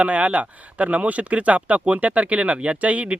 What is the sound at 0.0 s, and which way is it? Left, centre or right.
Speech, right.